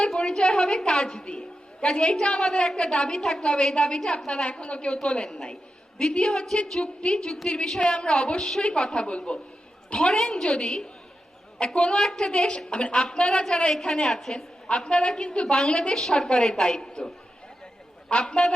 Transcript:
পরিচয় হবে কাজ দিয়ে। কাজে এইটা আমাদের একটা দাবি থাকতে হবে, এই দাবিটা আপনারা এখনো কেউ তোলেন নাই। দ্বিতীয় হচ্ছে চুক্তি। চুক্তির বিষয়ে আমরা অবশ্যই কথা বলবো। ধরেন যদি কোনো একটা দেশ, আপনারা যারা এখানে আছেন, আপনারা কিন্তু বাংলাদেশ সরকারের দায়িত্ব, আপনারা।